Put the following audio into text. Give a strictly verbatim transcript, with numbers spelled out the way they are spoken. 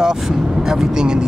Off everything in the